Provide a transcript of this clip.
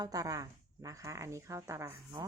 ตารางนะคะ อันนี้เข้าตารางเนาะ